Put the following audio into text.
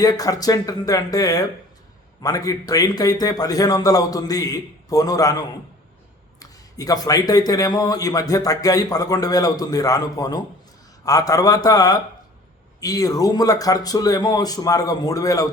ఖర్చు ఏంటంటే మనకి ట్రైన్కి అయితే 1500 అవుతుంది పోను రాను. ఇక ఫ్లైట్ అయితేనేమో ఈ మధ్య తగ్గాయి, 11,000 అవుతుంది రాను పోను. ఆ తర్వాత ఈ రూముల ఖర్చులు ఏమో సుమారుగా 3,000 అవుతుంది.